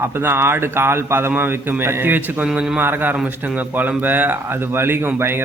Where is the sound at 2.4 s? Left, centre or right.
Centre.